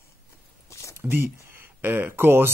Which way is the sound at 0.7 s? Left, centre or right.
Left.